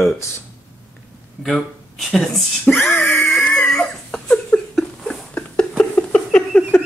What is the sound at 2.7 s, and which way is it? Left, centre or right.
Speech, centre.